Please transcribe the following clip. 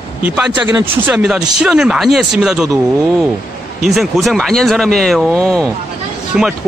이 반짝이는 출세합니다. 아주 실현을 많이 했습니다. 저도 인생 고생 많이 한 사람이에요. 정말.